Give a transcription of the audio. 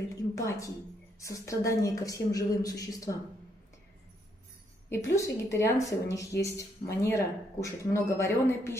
Эмпатии, сострадания ко всем живым существам. И плюс вегетарианцы, у них есть манера кушать много вареной пищи.